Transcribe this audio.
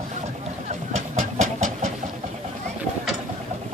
(no speech)